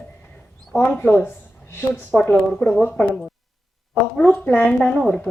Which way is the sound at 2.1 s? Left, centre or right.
Centre.